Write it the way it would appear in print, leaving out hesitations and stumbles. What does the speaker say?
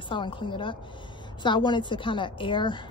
Saw and clean it up. So I wanted to kind of air